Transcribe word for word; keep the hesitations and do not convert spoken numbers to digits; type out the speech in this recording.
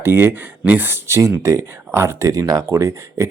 কাটিয়ে নিশ্চিন্তে আর দেরি না করে।